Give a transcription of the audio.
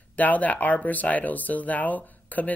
Thou that arbors idols, dost thou commit